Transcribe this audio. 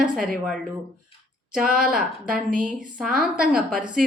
సరే వాళ్ళు చాలా దాన్ని శాంతంగా.